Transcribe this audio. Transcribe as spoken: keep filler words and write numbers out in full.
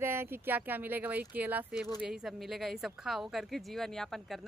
रहे हैं कि क्या क्या मिलेगा, वही केला सेब यही सब मिलेगा, यही सब खाओ करके जीवन यापन करना।